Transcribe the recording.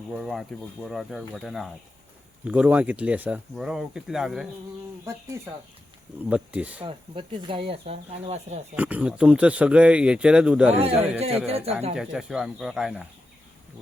गोरवां ती गोरवां ते गोठ्यान आहात. गोरवां कितली आसा? गोरवां कितले आहात रे? 32 आहा. 32. हय, 32 गायी आसा आनी वासरां आसा. तुमचं सगळें हेचेरच उदाहरण. हय, हेचेरच चलता. आमच्या हेच्या शिवाय आमकां कांय ना.